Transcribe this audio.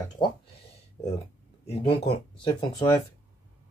à 3. Et donc, cette fonction f